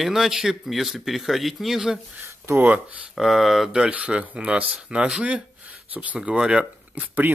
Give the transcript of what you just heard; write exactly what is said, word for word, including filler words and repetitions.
Иначе, если переходить ниже, то э, дальше у нас ножи. Собственно говоря, в принципе,